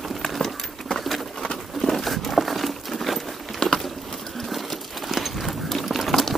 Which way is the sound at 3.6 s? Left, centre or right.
Centre.